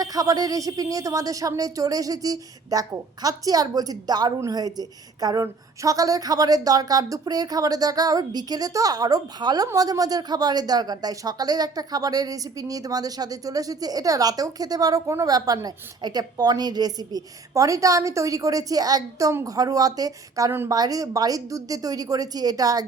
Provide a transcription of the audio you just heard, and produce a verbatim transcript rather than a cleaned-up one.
খাবারের রেসিপি নিয়ে তোমাদের সামনে চলে এসেছি। দেখো, খাচ্ছি আর বলছি দারুণ হয়েছে, কারণ সকালের খাবারের দরকার, দুপুরের খাবারের দরকার, আবার বিকেলে তো আরও ভালো মজা মজার খাবারের দরকার। তাই সকালের একটা খাবারের রেসিপি নিয়ে তোমাদের সাথে চলে এসেছি। এটা রাতেও খেতে পারো, কোনো ব্যাপার নয়। একটা পনির রেসিপি। পনিরটা আমি তৈরি করেছি একদম ঘরোয়াতে, কারণ বাইরে বাড়ির দুধ দিয়ে তৈরি করেছি এটা।